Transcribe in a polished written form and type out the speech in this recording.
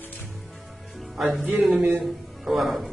отдельными колорами.